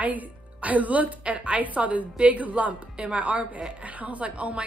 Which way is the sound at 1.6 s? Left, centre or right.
Right.